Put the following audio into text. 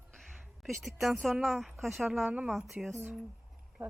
Piştikten sonra kaşarlarını mı atıyoruz?